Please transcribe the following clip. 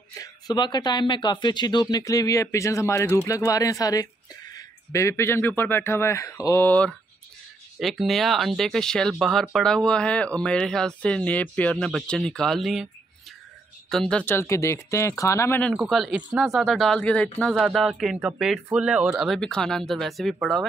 सुबह का टाइम में काफ़ी अच्छी धूप निकली हुई है। पिजन्स हमारे धूप लगवा रहे हैं सारे। बेबी पिजन भी ऊपर बैठा हुआ है और एक नया अंडे का शेल बाहर पड़ा हुआ है और मेरे ख्याल से नए पेयर ने बच्चे निकाल लिए। तो अंदर चल के देखते हैं। खाना मैंने इनको कल इतना ज़्यादा डाल दिया था, इतना ज़्यादा कि इनका पेट फुल है और अभी भी खाना अंदर वैसे भी पड़ा हुआ है।